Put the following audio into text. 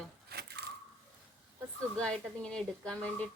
അപ്പോൾ സുഖമായിട്ടതിങ്ങനെ എടുക്കാൻ വേണ്ടിയിട്ട്.